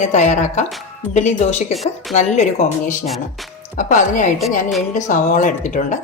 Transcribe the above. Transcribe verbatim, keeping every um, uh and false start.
തയ്യാറാക്കാം. ഇഡ്ഡലി ദോശയ്ക്കൊക്കെ നല്ലൊരു കോമ്പിനേഷനാണ്. അപ്പോൾ അതിനായിട്ട് ഞാൻ രണ്ട് സവാള എടുത്തിട്ടുണ്ട്.